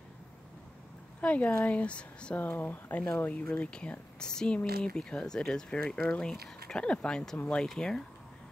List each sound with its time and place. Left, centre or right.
1.2 s speech: centre